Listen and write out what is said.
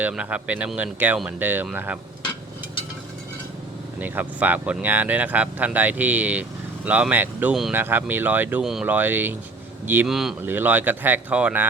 มนะครับ เป็นน้ำเงินแก้วเหมือนเดิมนะครับ อันนี้ครับฝากผลงานด้วยนะครับ ท่านใดที่ล้อแม็กดุ้งนะครับ มีรอยดุ้งรอย ยิ้ม หรือรอยกระแทกท่อน้